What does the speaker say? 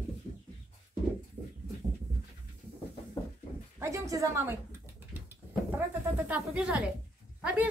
Пойдемте за мамой. Тра-та-та-та-та, побежали. Побежали.